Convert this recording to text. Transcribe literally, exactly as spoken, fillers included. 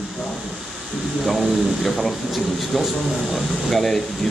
Então, queria falar o seguinte, tem uma galera aí pedindo.